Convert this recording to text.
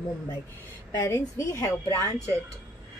Mumbai. Parents, we have branch at